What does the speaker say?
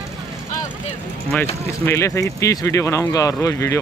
मैं इस मेले से ही 30 वीडियो बनाऊंगा और रोज़ वीडियो।